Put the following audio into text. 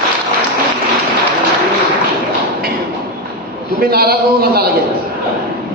तुम्ही नाराज होऊ नका लगेच.